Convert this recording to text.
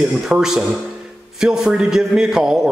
It in person, feel free to give me a call or